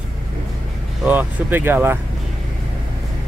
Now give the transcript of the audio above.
Ó, deixa eu pegar lá.